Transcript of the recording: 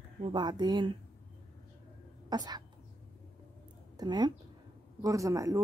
وبعدين اسحب. تمام، غرزة مقلوبة.